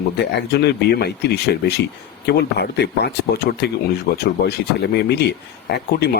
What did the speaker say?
মধ্যে একজনের বিএমআই 30-এর বেশি। কেবল ভারতে 5 বছর থেকে 19 বছর বয়সী ছেলে মেয়ে মিলিয়ে 1 কোটি।